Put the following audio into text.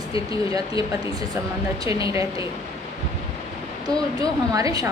स्थिति हो जाती है, पति से संबंध अच्छे नहीं रहते। तो जो हमारे